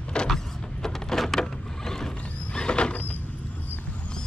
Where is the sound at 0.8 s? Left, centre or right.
Centre; by 3.0 s left.